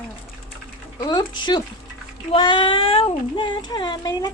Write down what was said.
อึ๊บชึบ ว้าว น่าทานไหมล่ะ